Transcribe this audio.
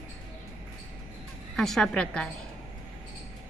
अशा प्रकारे.